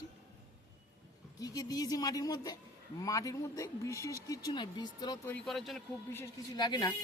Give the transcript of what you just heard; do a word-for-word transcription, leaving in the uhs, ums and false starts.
কি কি দিয়েছি মাটির মধ্যে? মাটির মধ্যে বিশেষ কিছু নয়, বীজতলা তৈরি করার জন্য খুব বিশেষ কিছু লাগে না।